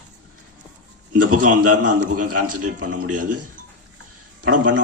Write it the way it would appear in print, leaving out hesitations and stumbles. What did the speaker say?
இந்த பக்கம் வந்தாருன்னா அந்த பக்கம் கான்சன்ட்ரேட் பண்ண முடியாது. படம் பண்ண.